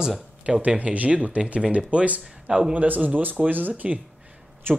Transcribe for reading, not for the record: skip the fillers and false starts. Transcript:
Que é o termo regido, o termo que vem depois, é alguma dessas duas coisas aqui. To.